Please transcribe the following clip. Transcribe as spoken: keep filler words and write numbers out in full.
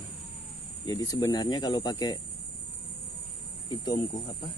Jadi sebenarnya kalau pakai itu omku apa?